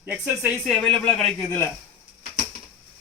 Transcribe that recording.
XL size அவைலபிளாக கிடைக்கும் இதில்.